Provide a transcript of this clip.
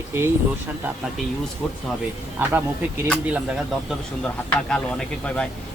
এই লোশনটা আপনাকে ইউজ করতে হবে। আমরা মুখে ক্রিম দিলাম, দেখা দবদবে সুন্দর, হাত পা কালো, অনেকে কয় ভাই।